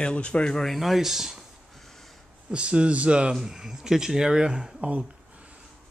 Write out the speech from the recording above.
It looks very, very nice. This is kitchen area, all.